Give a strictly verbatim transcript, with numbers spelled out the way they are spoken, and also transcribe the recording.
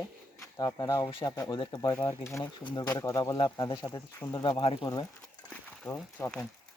তো আপনারা অবশ্যই আপনার ওদেরকে ভয় পাওয়ার কিছু নেই, সুন্দর করে কথা বললে আপনাদের সাথে সুন্দর ব্যবহারই করবে। তো চলেন।